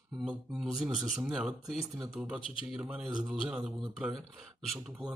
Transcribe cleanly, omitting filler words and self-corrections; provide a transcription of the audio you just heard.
Мнозина се съмняват. Истината обаче, че Германия е задължена да го направи, защото Холандия